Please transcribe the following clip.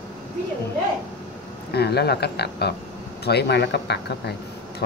แล้วเราก็ตัดออกถอยมาแล้วก็ปักเข้าไป